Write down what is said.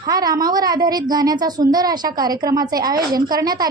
हा रामावर आधारित गाण्याचा सुंदर अशा कार्यक्रमाचे आयोजन करण्यात आले.